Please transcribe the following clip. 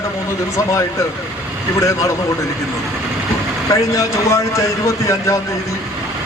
2-3 ദിവസമായിട്ട് ഇവിടെ നടന്നുകൊണ്ടിരിക്കുന്നത്. കഴിഞ്ഞ ചൊവ്വാഴ്ച 25-ാം തീയതി.